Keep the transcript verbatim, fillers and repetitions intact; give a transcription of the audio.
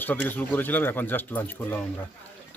দশটা থেকে শুরু করেছিলাম, এখন জাস্ট লাঞ্চ করলাম আমরা।